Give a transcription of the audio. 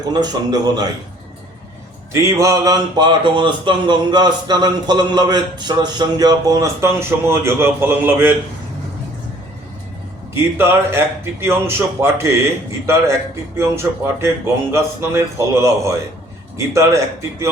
কোনো সন্দেহ নাই। ত্রিভাগাং পাঠমনস্তং গঙ্গা স্নানং ফলং লভেত, ষড়সং জপনস্তং সম যোগ ফলং লভেত। গীতার এক তৃতীয়াংশ পাঠে, গীতার এক তৃতীয়াংশ পাঠে গঙ্গা স্নানের ফললাভ হয়। গীতার এক তৃতীয়।